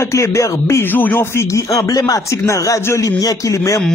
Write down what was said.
Kléber Bijou, yon figi anblematik nan Radyo Limyè ki li menm.